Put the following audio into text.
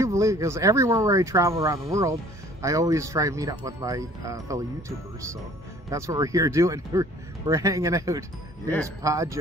Believe, because everywhere where I travel around the world, I always try and meet up with my fellow YouTubers. So that's what we're here doing. We're hanging out. Yeah. Here's Pajo.